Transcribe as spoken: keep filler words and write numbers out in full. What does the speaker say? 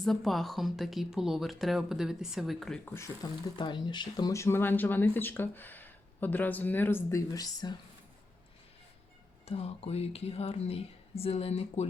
Запахом такий пуловер. Треба подивитися викройку, що там детальніше, тому що меланжева ниточка, одразу не роздивишся. Так, ой, який гарний зелений колір.